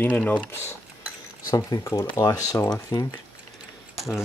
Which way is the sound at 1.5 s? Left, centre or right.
Left.